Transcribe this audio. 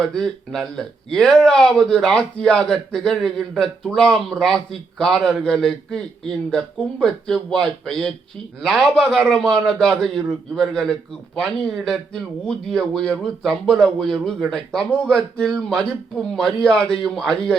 நல்லது. ஏழாவது ராசியாக திகழ்கின்ற துலாம் ராசிக்காரர்களுக்கு இந்த கும்ப செவ்வாய் பெயர்ச்சி லாபகரமானதாக இருக்கும். இவர்களுக்கு பணியிடத்தில் ஊதிய உயர்வு, சம்பள உயர்வு கிடைக்கும். சமூகத்தில் மதிப்பும் மரியாதையும் அதிகரிக்கும்.